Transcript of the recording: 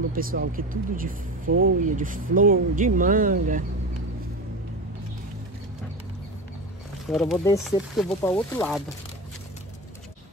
Pessoal, aqui tudo de folha, de flor, de manga. Agora eu vou descer porque eu vou para outro lado.